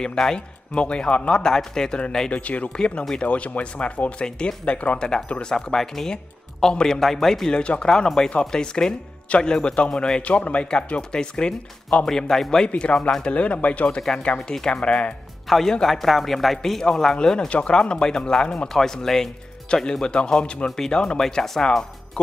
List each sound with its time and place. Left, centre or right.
0.0 s speech: centre
1.4 s speech: centre
7.5 s speech: centre
10.2 s speech: left; by 12.6 s centre
12.6 s speech: left
14.1 s speech: centre
15.4 s speech: centre